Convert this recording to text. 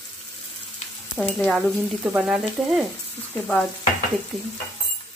पहले आलू भिंडी तो बना लेते हैं, उसके बाद देखते हैं।